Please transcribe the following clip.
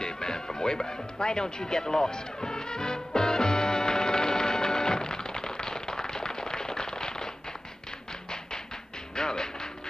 Man from way back. Why don't you get lost? Now then.